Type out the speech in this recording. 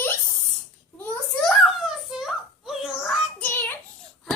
Musu musu uyular.